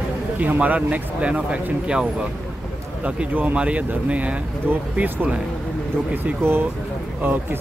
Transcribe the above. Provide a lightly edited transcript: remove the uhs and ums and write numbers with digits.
कि हमारा next plan of action क्या होगा, ताकि जो हमारे ये धरने हैं जो पीसफुल हैं, जो किसी को किसी।